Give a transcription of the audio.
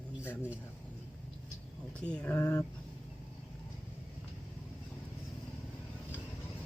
แบบนี้ครับผม โอเคครับ